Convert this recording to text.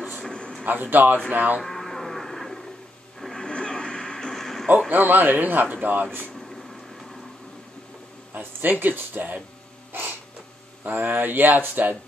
I have to dodge now. Oh, never mind, I didn't have to dodge. I think it's dead. Yeah, it's dead.